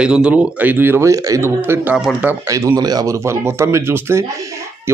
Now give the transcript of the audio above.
500, 520, 530, top and top 550 రూపాయలు. మొత్తం మీద చూస్తే.